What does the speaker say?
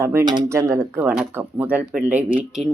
தமிழ் நெஞ்சங்களுக்கு வணக்கம். முதல் பிள்ளை வீட்டின்.